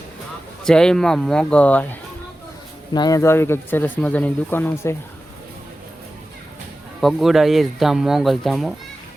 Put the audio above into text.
જય માં મોગલ. ને અહીંયા તો આવી કંઈક સરસ મજાની દુકાનો છે. ભગુડા એ જ ધામ મોગલ ધામ.